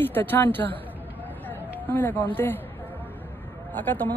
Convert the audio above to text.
Esta chancha. No me la conté. Acá tomando.